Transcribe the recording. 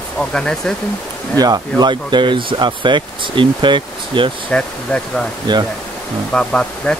Organization. Yeah, like there is affect, impact, yes. That's right. Yeah. But that.